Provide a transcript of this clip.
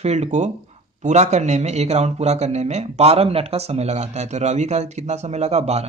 Field को पूरा करने में, एक राउंड पूरा करने में 12 मिनट का समय लगाता है। तो रवि का कितना समय लगा? 12।